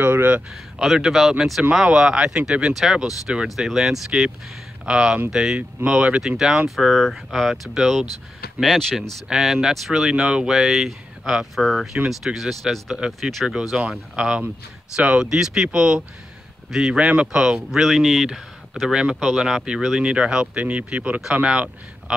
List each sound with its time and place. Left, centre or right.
0.0 s speech: right
0.7 s speech: centre
5.9 s speech: centre
6.2 s speech: centre
8.5 s speech: centre
9.3 s speech: centre
13.5 s speech: centre
20.0 s speech: centre